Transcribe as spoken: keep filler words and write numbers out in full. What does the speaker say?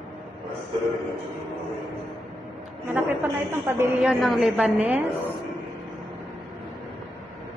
By stepping into the void, Malaki pala itong pavilion ng Lebanese.